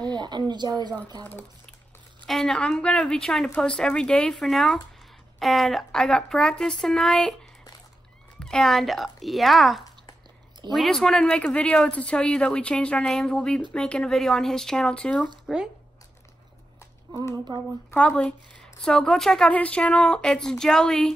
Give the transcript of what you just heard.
Yeah, and the Jelly's all capitals. And I'm going to be trying to post every day for now. And I got practice tonight. And yeah. We just wanted to make a video to tell you that we changed our names. We'll be making a video on his channel too, right? Oh, no problem. Probably. So go check out his channel. It's Jelly.